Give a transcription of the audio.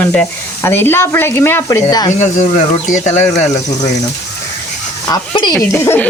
அது எல்லா பிள்ளைக்குமே அப்படித்தான். நீங்கள் சொல்ற ரொட்டியை தலைகீழ சுடுற வேணும். அப்படி.